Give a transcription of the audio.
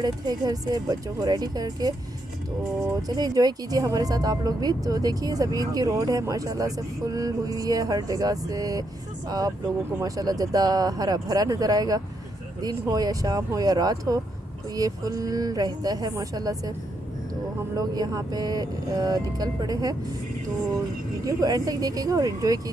थे घर से बच्चों को रेडी करके। तो चलिए एंजॉय कीजिए हमारे साथ आप लोग भी। तो देखिए सबीन की रोड है माशाल्लाह से फुल हुई है हर जगह से। आप लोगों को माशाल्लाह जद्दा हरा भरा नज़र आएगा, दिन हो या शाम हो या रात हो, तो ये फुल रहता है माशाल्लाह से। तो हम लोग यहाँ पे निकल पड़े हैं, तो वीडियो को एंड तक देखिएगा और एंजॉय कीजिए।